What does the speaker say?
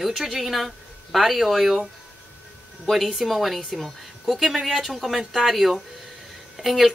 Neutrogena Body Oil. Buenísimo, buenísimo. Cookie me había hecho un comentario en el